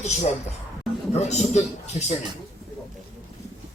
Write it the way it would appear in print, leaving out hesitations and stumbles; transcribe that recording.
출발합니다. 순전 책상에.